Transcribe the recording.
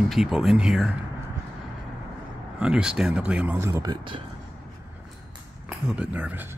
People in here. Understandably, I'm a little bit nervous.